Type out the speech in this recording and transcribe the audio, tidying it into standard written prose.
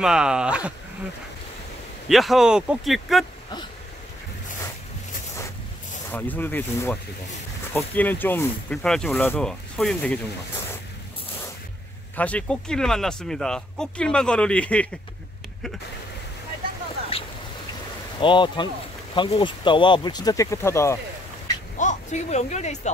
마. 야호, 꽃길 끝! 아, 이 소리 되게 좋은 것 같아, 이거. 걷기는 좀 불편할지 몰라도 소리는 되게 좋은 것 같아. 다시 꽃길을 만났습니다. 꽃길만 걸으리. 발 담가봐. 담그고 싶다. 와, 물 진짜 깨끗하다. 저기 뭐 연결돼 있어.